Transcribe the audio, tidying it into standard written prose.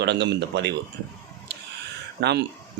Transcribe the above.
தொடங்கும் இந்த பதிவு. நாம்.